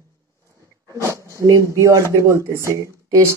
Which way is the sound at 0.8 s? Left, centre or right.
Right.